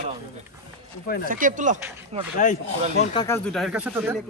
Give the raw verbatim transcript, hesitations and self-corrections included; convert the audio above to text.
উপায় নাই। সাকিব তুলো। এই ফোন কার কাছে দুইটা, এর কাছে তো।